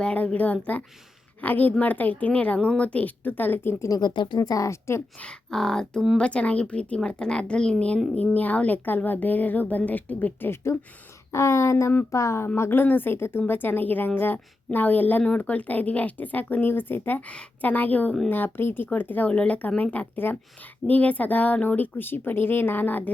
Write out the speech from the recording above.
ಬೇಡ ಬಿಡು ಅಂತ ಹಾಗೆ ಇದು ಮಾಡ್ತಾ ಇರ್ತೀನಿ. ರಂಗಂಗಂತೂ ಎಷ್ಟು ತಲೆ ತಿಂತೀನಿ ಗೊತ್ತಾ ಫ್ರೆಂಡ್ಸ್, ಅಷ್ಟೇ ತುಂಬ ಚೆನ್ನಾಗಿ ಪ್ರೀತಿ ಮಾಡ್ತಾನೆ. ಅದರಲ್ಲಿ ಇನ್ಯಾವ ಲೆಕ್ಕ ಅಲ್ವಾ, ಬೇರೆಯವರು ಬಂದರೆಷ್ಟು ಬಿಟ್ಟರೆಷ್ಟು. ನಮ್ಮ ಮಗಳೂ ಸಹಿತ ತುಂಬ ಚೆನ್ನಾಗಿ ರಂಗ ನಾವು ಎಲ್ಲ ನೋಡ್ಕೊಳ್ತಾ ಇದ್ದೀವಿ, ಅಷ್ಟೇ ಸಾಕು. ನೀವು ಸಹಿತ ಚೆನ್ನಾಗಿ ಪ್ರೀತಿ ಕೊಡ್ತೀರಾ, ಒಳ್ಳೊಳ್ಳೆ ಕಮೆಂಟ್ ಹಾಕ್ತೀರಾ, ನೀವೇ ಸದಾ ನೋಡಿ ಖುಷಿ ಪಡೀರಿ. ನಾನು.